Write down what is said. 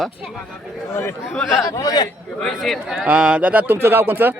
दादा, तुमचं गाव कोणचं?